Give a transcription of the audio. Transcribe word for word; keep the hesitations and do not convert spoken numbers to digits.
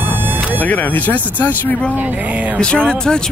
Look at him. He tries to touch me, bro. He's trying to Damn, bro. touch